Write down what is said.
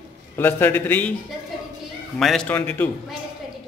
Plus 33 Plus 33 minus 22. Minus 22.